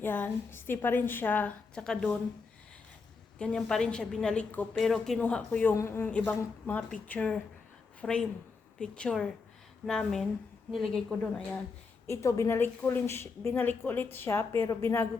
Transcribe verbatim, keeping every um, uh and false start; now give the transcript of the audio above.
Yan, stay pa rin siya. Tsaka doon, ganyan pa rin siya, binalik ko. Pero kinuha ko yung ibang mga picture frame, picture namin. Nilagay ko doon, ayan. Ito, binalik ko, binalik ko ulit siya, pero binago.